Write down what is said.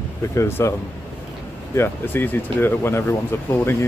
Because yeah, it's easy to do it when everyone's applauding you.